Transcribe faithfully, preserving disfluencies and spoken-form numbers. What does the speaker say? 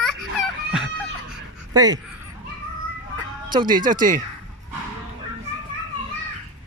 飛，捉住捉住。